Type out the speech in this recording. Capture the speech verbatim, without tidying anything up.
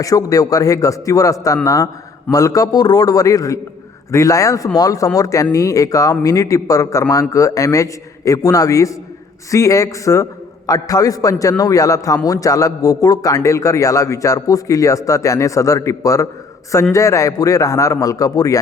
अशोक देवकर हे गस्तीवर असताना मलकापूर रोडवरील रिलायन्स मॉलसमोर त्यांनी एका मिनी टिप्पर क्रमांक एम एच एकोणावीस सी एक्स अठ्ठावीस पंच्याण्णव याला थांबवून चालक गोकुळ कांडेलकर याला विचारपूस केली असता त्याने सदर टिप्पर संजय रायपुरे, राहणार मलकापूर.